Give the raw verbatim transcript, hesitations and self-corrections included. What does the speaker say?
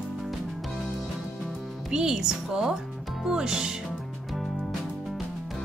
P is for push.